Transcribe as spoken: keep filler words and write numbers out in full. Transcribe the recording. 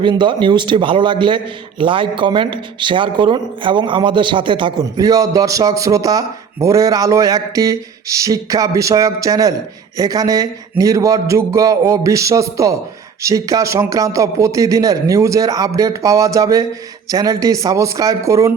বৃন্দ, নিউজটি ভালো লাগলে like, comment, share করুন এবং আমাদের সাথে থাকুন। প্রিয় দর্শক শ্রোতা, ভোরের আলো একটি শিক্ষা বিষয়ক চ্যানেল। এখানে নির্ভরযোগ্য ও বিশ্বস্ত শিক্ষা সংক্রান্ত প্রতিদিনের নিউজের আপডেট পাওয়া যাবে। চ্যানেলটি সাবস্ক্রাইব করুন।